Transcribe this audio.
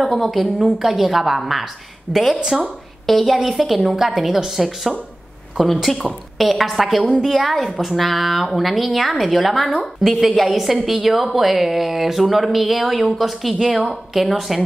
Como que nunca llegaba a más. De hecho, ella dice que nunca ha tenido sexo con un chico. Hasta que un día, pues una niña me dio la mano, dice, y ahí sentí yo pues un hormigueo y un cosquilleo que no sentí.